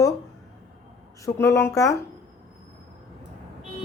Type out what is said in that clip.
শুকনো লঙ্কা।